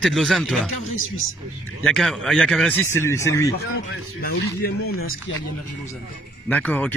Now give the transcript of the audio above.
T'es de Lausanne, toi? Il n'y a qu'un vrai Suisse. Il n'y a qu'un vrai Suisse, c'est lui. Par contre, bah, Olivier et moi, on est inscrits à l'IMRG Lausanne. D'accord, ok.